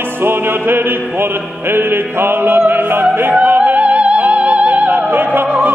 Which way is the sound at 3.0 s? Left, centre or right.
Right.